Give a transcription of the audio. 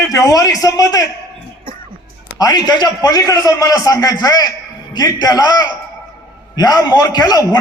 व्यवहारिक संबंध आहेत. आणि त्याच्या पलीकडे जाऊन मला सांगायचंय की त्याला, या मोरख्याला.